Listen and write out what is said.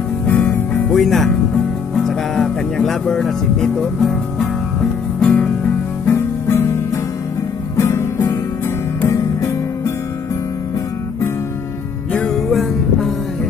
Buena, saka kanyang lover na si Tito. You and I.